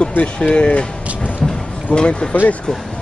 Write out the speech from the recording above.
Pesce sicuramente fresco.